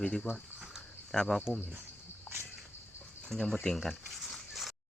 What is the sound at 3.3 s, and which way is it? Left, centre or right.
Speech, centre.